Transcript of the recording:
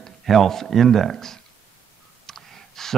Health Index.